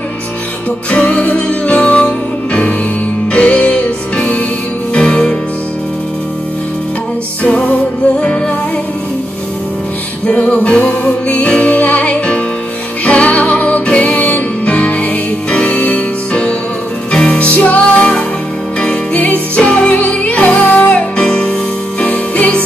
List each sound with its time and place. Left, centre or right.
0.8 s music: left
7.4 s music: left
10.2 s music: left
19.1 s music: left
22.0 s music: left